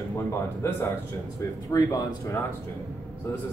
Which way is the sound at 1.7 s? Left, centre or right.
Left.